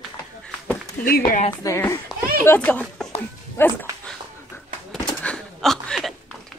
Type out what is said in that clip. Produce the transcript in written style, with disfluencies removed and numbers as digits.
Leave your ass there. Let's go. Let's go. Oh.